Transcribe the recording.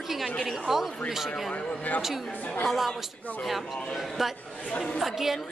Working on getting all of Michigan to allow us to grow hemp, but again,